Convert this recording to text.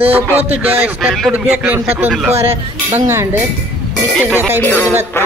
ಪೋತುಜ step ಜೋಕ್ಲೇನ್ ಪತ್ತೊಂದು ಪೋರೆ ಬಂಗಾಂಡ್ ಮಿತ್ತದ ಕೈ ಮುಗಿದು ಬತ್ತ.